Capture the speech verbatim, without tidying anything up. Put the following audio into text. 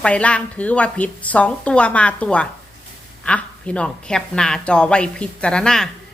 ไปล่างถือว่าผิดสองตัวมาตัว อ่ะ พี่น้องแคปหน้าจอไว้พิจารณา